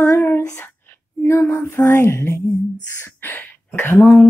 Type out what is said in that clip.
No more violence. Come on.